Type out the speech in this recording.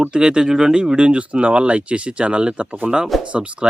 పూర్తిగా అయితే చూడండి. వీడియోని చూస్తున్న వాళ్ళు లైక్ చేసి ఛానల్ని తప్పకుండా సబ్స్క్రైబ్.